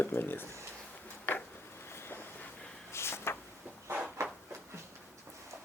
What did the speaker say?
Міністр.